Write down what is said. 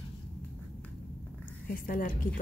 Ahí está el arquito.